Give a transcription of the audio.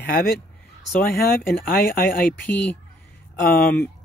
Have it. So I have an IIIP.